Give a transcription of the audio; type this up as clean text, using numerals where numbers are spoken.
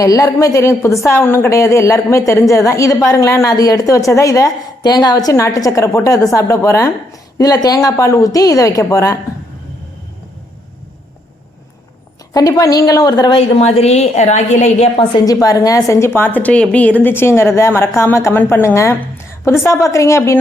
எல்லாருக்குமே தெரியும், புதுசாக ஒன்றும் கிடையாது, எல்லாருக்குமே தெரிஞ்சது தான். இது பாருங்களேன், நான் அது எடுத்து வச்சதை இதை தேங்காய் வச்சு நாட்டு சக்கரை போட்டு அதை சாப்பிட போகிறேன். இதில் தேங்காய் பால் ஊற்றி இதை வைக்க போகிறேன். கண்டிப்பாக நீங்களும் ஒரு தடவை இது மாதிரி ராகியில் இடியாப்பம் செஞ்சு பாருங்கள். செஞ்சு பார்த்துட்டு எப்படி இருந்துச்சுங்கிறத மறக்காமல் கமெண்ட் பண்ணுங்கள். புதுசாக பார்க்குறீங்க அப்படின்னா.